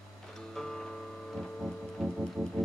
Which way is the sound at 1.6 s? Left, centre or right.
Centre.